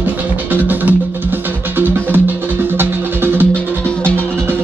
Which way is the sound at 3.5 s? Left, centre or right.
Centre.